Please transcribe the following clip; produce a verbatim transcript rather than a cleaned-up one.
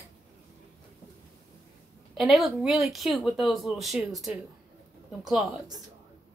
And they look really cute with those little shoes too. Them clogs.